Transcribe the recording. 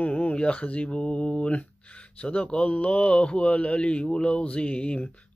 يكذبون. صدق الله العلي العظيم.